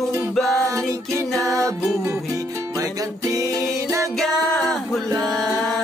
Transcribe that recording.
Ba ni kinabuhi may ganti nagahula.